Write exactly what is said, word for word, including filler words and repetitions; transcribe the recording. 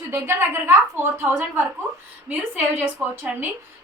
దగ్గర దగ్గరగా four thousand వరకు మీరు సేవ్ చేసుకోవచ్చు అండి.